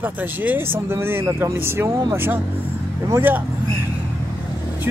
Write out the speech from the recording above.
Partagé, sans me demander ma permission, machin. Et mon gars, tu